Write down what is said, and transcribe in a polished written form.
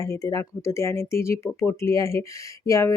आहे ते दाखवत होते. आणि ती जी पोटली आहे यावेळी.